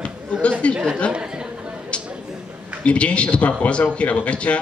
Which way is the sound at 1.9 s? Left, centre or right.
Left.